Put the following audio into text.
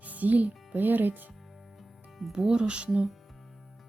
Сіль, перець, борошно.